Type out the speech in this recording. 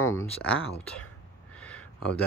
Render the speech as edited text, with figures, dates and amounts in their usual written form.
Comes out of that.